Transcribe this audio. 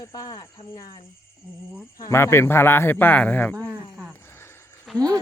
ป้าทำงาน โอ้ มาเป็นภาระให้ป้านะครับ มากค่ะ